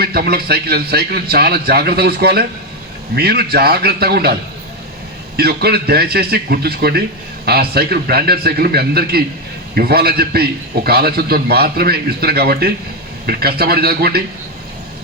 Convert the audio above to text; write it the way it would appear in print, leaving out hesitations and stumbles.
మీ తమ్ముళ్ళకి cycle చాలా జాగ్రత్తగా చూసుకోవాలి, మీరు జాగ్రత్తగా ఉండాలి. ఇది ఒక్కటి దయచేసి గుర్తుంచుకోండి. ఆ cycle branded cycle మీ అందరికీ ఇవ్వాలని చెప్పి ఒక ఆలోచనతో మాత్రమే ఇస్తున్నాం కాబట్టి మీరు కష్టపడి చదువుకోండి.